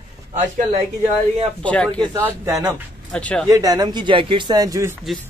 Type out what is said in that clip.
आजकल लाई की जा रही है पफर के साथ डेनिम। अच्छा, ये डेनिम की जैकेट्स हैं जो जिस।